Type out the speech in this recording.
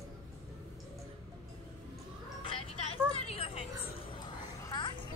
Sanitize your hands. Huh?